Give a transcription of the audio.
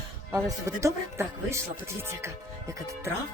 Але все буде добре. Так, вийшло. Подивіться, яка тут трава.